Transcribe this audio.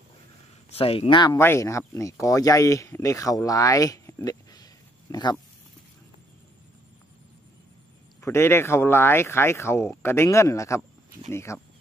ใส่งามไวนะครับ นี่กอใหญ่ได้ข้าวหลายนะครับ ผู้ใดได้ข้าวหลายขายข้าวก็ได้เงินล่ะครับ นี่ครับ